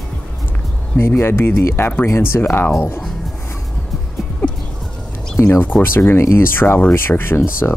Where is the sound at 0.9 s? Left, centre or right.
Left.